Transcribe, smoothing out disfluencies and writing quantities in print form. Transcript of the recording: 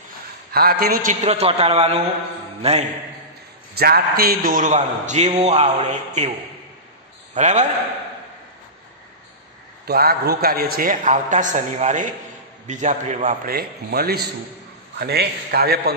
હાથીનું ચિત્ર ચોંટાડવાનું નહીં, જાતે દોરવાનું, જેવો આવડે એવો, બરાબર? તો આ ગૃહ કાર્ય છે. આવતા શનિવારે બીજા પીરિયડમાં આપણે મળીશું અને કાવ્ય.